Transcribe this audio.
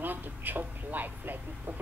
Want to chop life like.